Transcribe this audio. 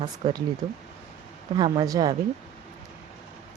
કરી લીધું, પણ હા, મજા આવી.